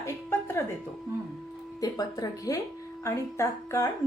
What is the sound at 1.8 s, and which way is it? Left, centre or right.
Speech, left.